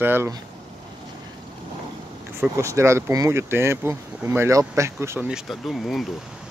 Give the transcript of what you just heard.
Que foi considerado por muito tempo o melhor percussionista do mundo.